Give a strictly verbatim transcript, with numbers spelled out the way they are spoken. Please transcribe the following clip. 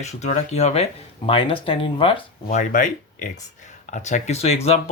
সূত্রটা কি হবে? Minus tan inverse y by x। আচ্ছা, কিছু এক্সাম্পল।